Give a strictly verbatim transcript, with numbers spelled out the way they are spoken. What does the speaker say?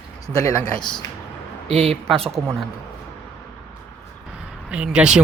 Sandali lang guys. Ipasok ko muna doon. Ayan guys, yung